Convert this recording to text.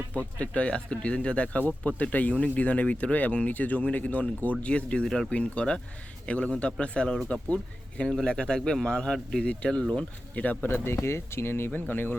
প্রত্যেকটাই আজকে ডিজাইনটা দেখাবো, প্রত্যেকটা ইউনিক ডিজাইনের ভিতরে এবং নিচে জমিনে কিন্তু অনেক gorgeous digital print করা। এগুলো কিন্তু আপনার সালোয়ার কাপড়, এখানে কিন্তু লেখা থাকবে মালহার ডিজিটাল লোন, যেটা আপনারা দেখে চিনে নেবেন, কারণ এগুলো।